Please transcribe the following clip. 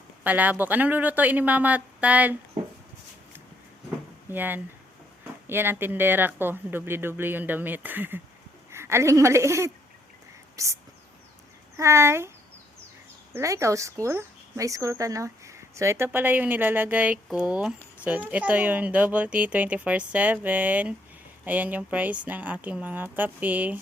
Palabok. Anong lulutuin ni Mama Tal? Yan. Yan ang tindera ko. Doble-doble yung damit. Aling maliit. Psst. Hi. Wala ikaw school? May school ka, no? So, ito pala yung nilalagay ko. So, ito yung Double T 24/7. Ayan yung price ng aking mga kape.